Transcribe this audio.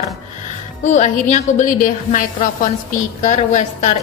Akhirnya aku beli deh microphone speaker Westar.